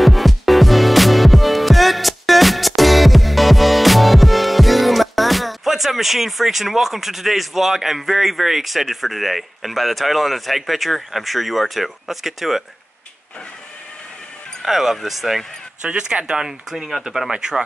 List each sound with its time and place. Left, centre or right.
0.0 s music: centre
14.6 s speech: centre
15.8 s speech: right
16.4 s speech: centre